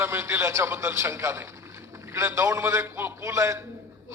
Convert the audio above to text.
मिळतील याच्याबद्दल शंका नाही. इकडे दौंडमध्ये पूल आहेत.